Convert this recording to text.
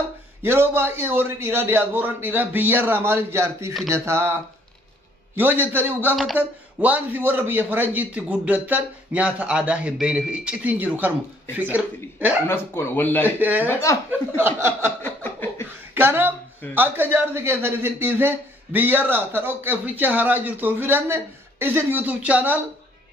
Yeroo baay'ee warri dhiiraa, diyaaspooraan dhiiraa biyyarraa maaliif jaartii fidataa yoo jettanii gaafattan, waan isin warra biyya faranjiitti guddattan nyaata aadaa hin beekne fi iccitiin jiru kanuma fiqir. እውነት እኮ ነው ወላሂ በጣም። Kanaaf akka jaarsi keessan isin dhiisee biyyarraa ta dhoqqeefficha haraa jirtu hin fidanne isin YouTube channel.